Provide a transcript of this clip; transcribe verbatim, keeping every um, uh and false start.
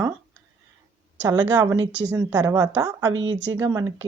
చల్లగా అవనిచ్చేసిన తర్వాత అవి ఈజీగా మనకి.